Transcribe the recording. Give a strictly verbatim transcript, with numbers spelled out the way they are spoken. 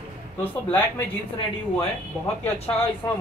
दोस्तों ब्लैक में jeans ready हुआ है, बहुत ही अच्छा इसमें।